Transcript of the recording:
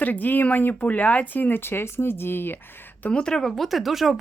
Дії, маніпуляції, нечесні дії. Тому треба бути дуже.